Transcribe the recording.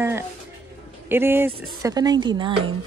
It is $7.99.